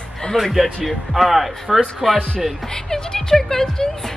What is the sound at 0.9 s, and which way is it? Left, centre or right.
A man's voice, centre.